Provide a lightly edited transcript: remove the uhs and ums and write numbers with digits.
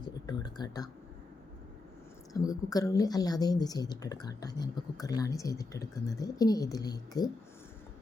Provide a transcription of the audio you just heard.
ഇട്ട് കൊടുക്കാം കേട്ടോ. നമുക്ക് കുക്കറിൽ അല്ലാതെയും ഇത് ചെയ്തിട്ടെടുക്കാം കേട്ടോ. ഞാനിപ്പോൾ കുക്കറിലാണ് ചെയ്തിട്ടെടുക്കുന്നത്. ഇനി ഇതിലേക്ക്